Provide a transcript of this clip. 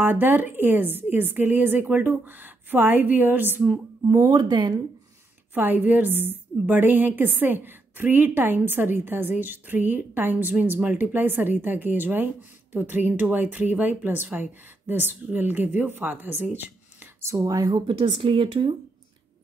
Father is के लिए is equal to 5 years more than, 5 years बड़े हैं किससे, 3 times Sarita's age. 3 times means multiply Sarita की as y, तो 3 into y 3y plus 5, this will give you father's age. So I hope it is clear to you.